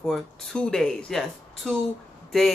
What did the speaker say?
For 2 days. Yes, 2 days.